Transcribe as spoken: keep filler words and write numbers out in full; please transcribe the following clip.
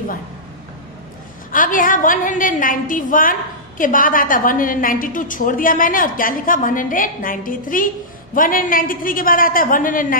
अब यहाँ एक सौ इक्यानवे के बाद आता है एक सौ बानवे, छोड़ दिया मैंने और क्या लिखा एक सौ तिरानवे। एक सौ तिरानवे के बाद आता है।